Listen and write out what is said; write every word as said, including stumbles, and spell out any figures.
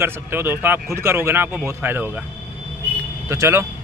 कर सकते हो दोस्तों, आप खुद करोगे ना आपको बहुत फ़ायदा होगा। तो चलो।